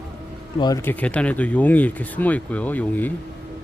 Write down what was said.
와, 이렇게 계단에도 용이 이렇게 숨어 있고요. 용이.